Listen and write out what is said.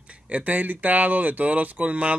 Este es el listado de todos los colmados.